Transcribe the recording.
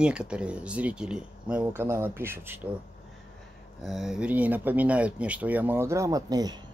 Некоторые зрители моего канала пишут, что, вернее, напоминают мне, что я малограмотный.